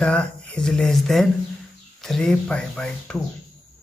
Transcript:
Is less than 3 pi by 2.